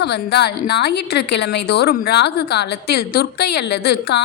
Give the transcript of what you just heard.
வந்தால் ஞாயிற்றுக்கிழமை தோறும் ராகு காலத்தில் துர்க்கை அல்லது.